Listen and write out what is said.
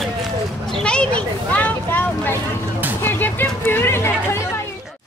Baby, no, no, baby. Here, give them food and then put it by your.